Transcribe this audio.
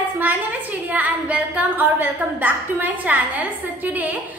My name is Riria and welcome or welcome back to my channel. So today